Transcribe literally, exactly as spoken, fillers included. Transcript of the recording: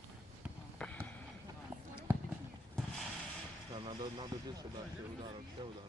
Да, надо, надо більше дати ударів, ще ударів.